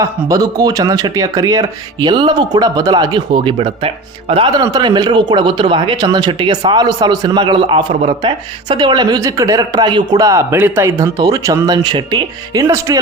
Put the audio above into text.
ಬದುಕು, ಚಂದನ್ ಶೆಟ್ಟಿಯ ಕರಿಯರ್ ಎಲ್ಲವೂ ಕೂಡ ಬದಲಾಗಿ ಹೋಗಿಬಿಡುತ್ತೆ. ಅದಾದ ನಂತರ ನಿಮ್ಮೆಲ್ಲರಿಗೂ ಕೂಡ ಗೊತ್ತಿರುವ ಹಾಗೆ ಚಂದನ್ ಶೆಟ್ಟಿಗೆ ಸಾಲು ಸಾಲು ಸಿನಿಮಾಗಳಲ್ಲಿ ಆಫರ್ ಬರುತ್ತೆ. ಸದ್ಯ ಒಳ್ಳೆ ಮ್ಯೂಸಿಕ್ ಡೈರೆಕ್ಟರ್ ಆಗಿಯೂ ಕೂಡ ಬೆಳೀತಾ ಇದ್ದಂಥವ್ರು ಚಂದನ್ ಶೆಟ್ಟಿ. ಇಂಡಸ್ಟ್ರಿಯಲ್ಲಿ.